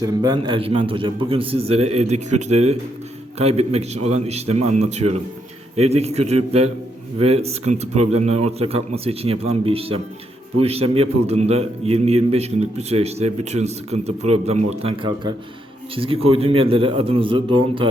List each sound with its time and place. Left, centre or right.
0.0 s a man's voice: centre